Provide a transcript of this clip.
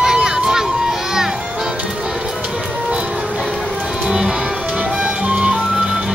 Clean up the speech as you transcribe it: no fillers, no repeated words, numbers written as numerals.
鸟唱歌。